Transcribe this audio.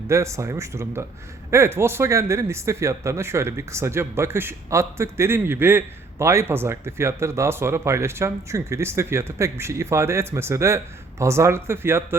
De saymış durumda. Evet, Volkswagen'lerin liste fiyatlarına şöyle bir kısaca bakış attık. Dediğim gibi bayi pazarlıklı fiyatları daha sonra paylaşacağım. Çünkü liste fiyatı pek bir şey ifade etmese de pazarlıklı fiyatları